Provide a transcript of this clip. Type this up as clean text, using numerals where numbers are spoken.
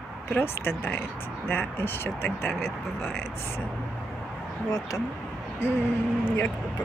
Просто дайте, да, і що тоді відбувається? Вот он. Як ви.